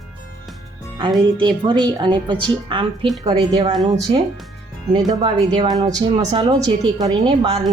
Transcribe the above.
આવી રીતે ભરી અને પછી આમ ફિટ કરી દેવાનું છે અને દબાવી દેવાનો છે મસાલો, જેથી કરીને બહાર.